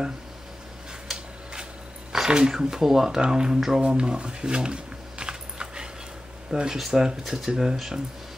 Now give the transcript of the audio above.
So you can pull that down and draw on that if you want. They're just there for titivation.